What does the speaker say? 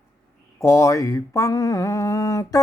ก่อยฟังเต๊